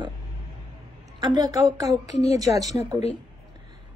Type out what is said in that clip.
আমরা কাউকে নিয়ে জাজ না করি।